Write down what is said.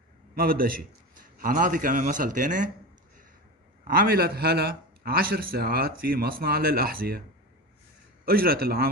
ما بدها شيء. حنعطي كمان مثل تاني. عملت هلا 10 ساعات في مصنع للأحذية. أجرة العمل.